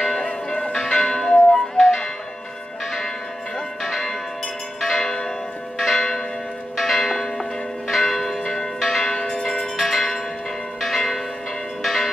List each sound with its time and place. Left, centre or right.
0.1 s change ringing: left
3.5 s change ringing: centre
5.0 s church bell: centre
9.1 s church bell: left
9.8 s bell: centre
10.9 s change ringing: centre
11.8 s church bell: centre